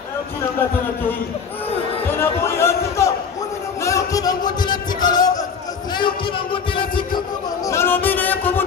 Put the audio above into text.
Nayoki na nga te, nakei te, naboyi atika. Nayoki bango te, natikala. Nayoki bango te, natika. Nalobi na ye.